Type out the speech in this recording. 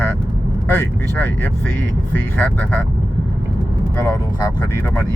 ฮะเอ้ย ไม่ใช่ FC C Cat นะฮะ ก็รอดูครับคันนี้น้ำมัน